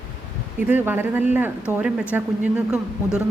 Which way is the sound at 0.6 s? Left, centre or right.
Centre.